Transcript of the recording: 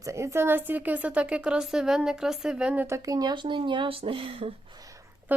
І це настільки все таке красивенне, красивенне, таке няшне, няшне.